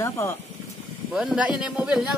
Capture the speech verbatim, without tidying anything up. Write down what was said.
Apa? Benda ini mobilnya.